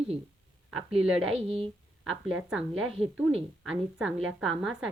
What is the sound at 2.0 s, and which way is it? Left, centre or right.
A woman's voice, centre.